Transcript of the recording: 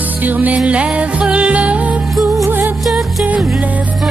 Sur mes lèvres, le goût de tes lèvres.